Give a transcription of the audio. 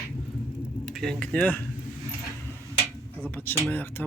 Pięknie. Zobaczymy, jak tam.